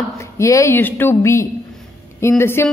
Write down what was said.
A is to B. இந்த.